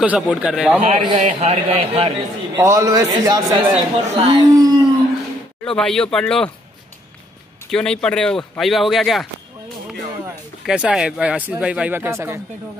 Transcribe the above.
को सपोर्ट कर रहे हैं? हार गए, हार गए, हार गए। Always CR7। लो भाइयों पढ़ लो, क्यों नहीं पढ़ रहे हो? वाइवा हो गया क्या? कैसा है आशीष भाई, वाइवा कैसा गया?